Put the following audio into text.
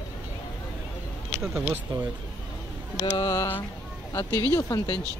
Это того стоит. Да. А ты видел фонтанчик?